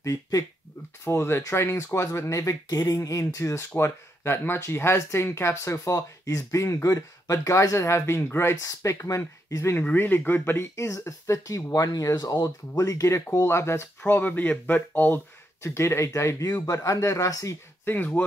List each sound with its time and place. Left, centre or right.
0.0 s speech: left
1.0 s speech: left
9.8 s speech: left
15.6 s speech: left
17.8 s speech: left